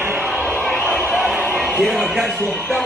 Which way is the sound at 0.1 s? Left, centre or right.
Right.